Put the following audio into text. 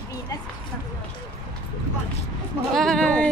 Bye.